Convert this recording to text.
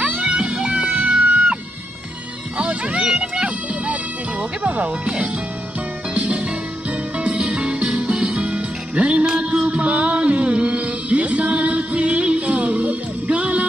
अँ छोरी, हो कि बाबा, हो कि? झरनाको पानी के साह्रो चिसो।